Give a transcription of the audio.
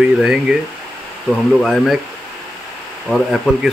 ही रहेंगे तो हम लोग iMac और एप्पल के।